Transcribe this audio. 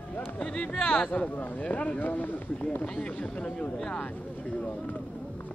Ti piace?